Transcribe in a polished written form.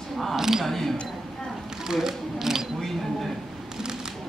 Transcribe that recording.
아, 아니에요, 아니에요. 보여요? 네, 보이는데.